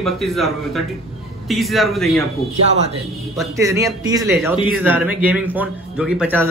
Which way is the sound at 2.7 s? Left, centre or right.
Centre.